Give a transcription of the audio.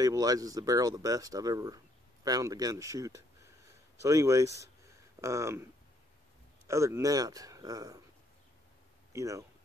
Stabilizes the barrel the best I've ever found a gun to shoot. So anyways, other than that, you know,